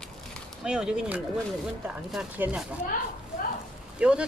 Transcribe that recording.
没有就给你问问咋给他添点吧。有的。